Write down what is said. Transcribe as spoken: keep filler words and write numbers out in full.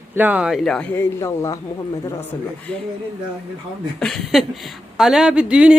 La ilahe illallah Muhammed Resulullah. Ekber ve lillahil hamd. Ali abi düğün.